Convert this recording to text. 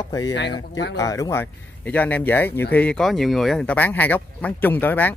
Thì chứ đúng rồi, để cho anh em dễ. Nhiều khi có nhiều người thì người ta bán hai gốc, bán chung tới bán.